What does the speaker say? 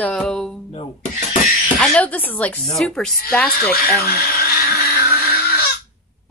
So No. I know this is like super spastic and.